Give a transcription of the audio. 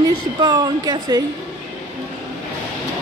Is the bar and cafe.